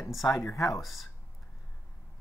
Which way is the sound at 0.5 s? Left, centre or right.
Left.